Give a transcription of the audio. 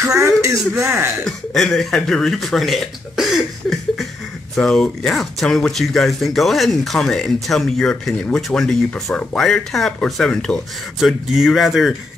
Crap is that? And they had to reprint it. So, yeah, tell me what you guys think. Go ahead and comment and tell me your opinion. Which one do you prefer, Wiretap or 7 Tool? So, do you rather